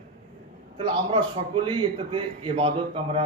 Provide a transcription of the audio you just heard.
তাহলে আমরা সকলেই এটাতে এবাদত আমরা।